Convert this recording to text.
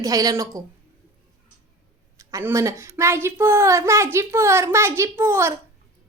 घ्यायला नको. आणि म्हण, माझी पोर, माझी पोर, माझी पोर.